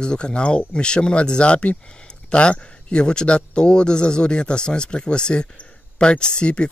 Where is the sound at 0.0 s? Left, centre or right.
Centre.